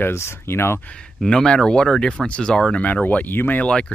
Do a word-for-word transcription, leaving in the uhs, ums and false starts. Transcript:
Because, you know, no matter what our differences are, no matter what you may like or